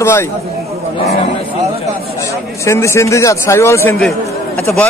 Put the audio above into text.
ভাই সিন্ধি, সিন্ধি জাত, সাইওয়াল সিন্ধি। আচ্ছা।